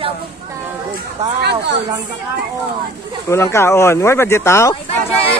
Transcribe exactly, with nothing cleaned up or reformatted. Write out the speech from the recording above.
Kulang kaon. Kulang kaon. Way budget tao? Budget.